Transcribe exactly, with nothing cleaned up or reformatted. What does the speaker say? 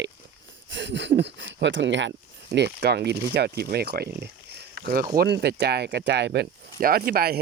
บ่ต้องย้านนี่กองดินที่เจ้าถิ่มไว้ข่อยนี่ ก็ค้นไปจ่ายกระจายเพิ่นเดี๋ยวอธิบายให้